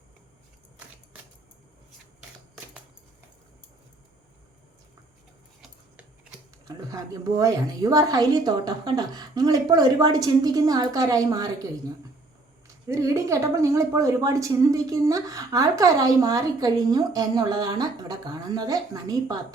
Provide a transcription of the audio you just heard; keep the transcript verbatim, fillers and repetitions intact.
ഭാഗ്യം ബോയാണ്. You are highly thought of. കണ്ടോ, നിങ്ങളിപ്പോൾ ഒരുപാട് ചിന്തിക്കുന്ന ആൾക്കാരായി മാറിക്കഴിഞ്ഞു. ഈ റീഡിങ് കേട്ടപ്പോൾ നിങ്ങളിപ്പോൾ ഒരുപാട് ചിന്തിക്കുന്ന ആൾക്കാരായി മാറിക്കഴിഞ്ഞു എന്നുള്ളതാണ് ഇവിടെ കാണുന്നത്. മണി പാത്ത്.